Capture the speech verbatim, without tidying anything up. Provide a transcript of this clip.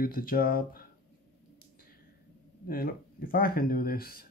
Do the job. Yeah, look, if I can do this,